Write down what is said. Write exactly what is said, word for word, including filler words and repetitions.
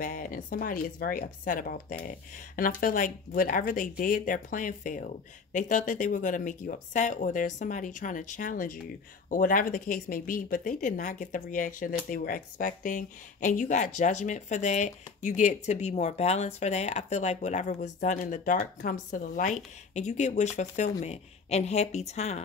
Bad, and somebody is very upset about that. And I feel like whatever they did, their plan failed. They thought that they were gonna make you upset, or there's somebody trying to challenge you, or whatever the case may be, but they did not get the reaction that they were expecting. And you got judgment for that. You get to be more balanced for that. I feel like whatever was done in the dark comes to the light, and you get wish fulfillment and happy time.